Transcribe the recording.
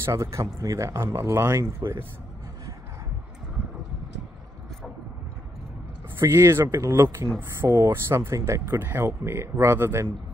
Other company that I'm aligned with. For years I've been looking for something that could help me rather than